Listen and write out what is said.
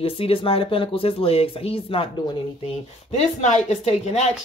You see this Knight of Pentacles, his legs, he's not doing anything. This knight is taking action.